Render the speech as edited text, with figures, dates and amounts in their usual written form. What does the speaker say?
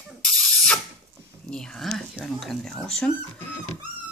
Ja, hören können wir auch schon.